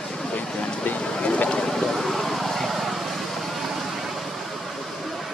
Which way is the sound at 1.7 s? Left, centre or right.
Centre.